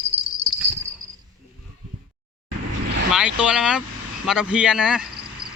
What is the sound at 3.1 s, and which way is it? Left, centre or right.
Vehicle, centre.